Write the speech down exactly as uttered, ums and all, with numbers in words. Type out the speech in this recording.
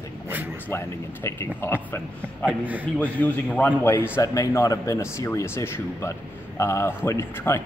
When he was landing and taking off. And I mean, if he was using runways, that may not have been a serious issue, but uh, when you're trying